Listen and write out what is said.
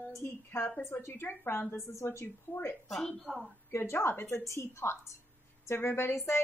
Teacup is what you drink from. This is what you pour it from. Teapot. Good job. It's a teapot. So everybody say